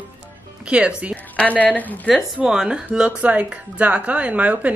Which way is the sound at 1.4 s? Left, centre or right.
Left.